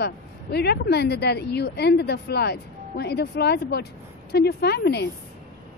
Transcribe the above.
We recommend that you end the flight when it flies about 25 minutes.